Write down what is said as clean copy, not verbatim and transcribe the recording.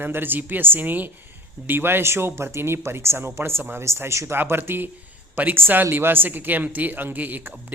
અંદર જીપીએસસીની ડીવાયએસઓ ભરતીની પરીક્ષાનો પણ સમાવેશ થાય છે. તો આ ભરતી પરીક્ષા લેવાશે કે કેમ તે અંગે એક અપડેટ.